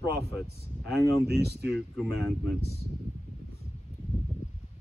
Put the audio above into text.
Prophets hang on these two commandments.